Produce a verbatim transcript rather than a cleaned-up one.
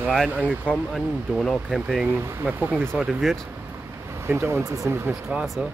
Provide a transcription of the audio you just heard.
Rein angekommen an Donaucamping. Mal gucken, wie es heute wird. Hinter uns ist nämlich eine Straße.